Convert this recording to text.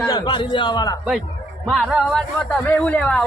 ભારી લેવા વાળા. ભાઈ, મારા અવાજમાં તમે એવું લેવા આવો.